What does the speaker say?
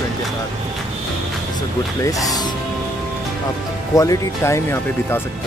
के साथ। It's a good place, आप क्वालिटी टाइम यहाँ पे बिता सकते।